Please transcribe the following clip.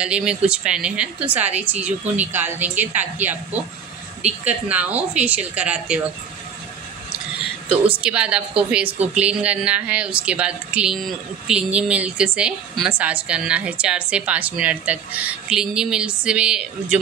गले में कुछ पहने हैं, तो सारी चीज़ों को निकाल देंगे ताकि आपको दिक्कत ना हो फेशियल कराते वक्त। तो उसके बाद आपको फेस को क्लीन करना है। उसके बाद क्लींजिंग मिल्क से मसाज करना है 4 से 5 मिनट तक। क्लींजिंग मिल्क से जो।